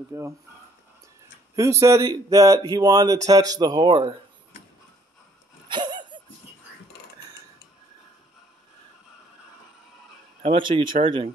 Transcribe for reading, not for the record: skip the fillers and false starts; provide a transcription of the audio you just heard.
We go. Who said that he wanted to touch the whore? How much are you charging?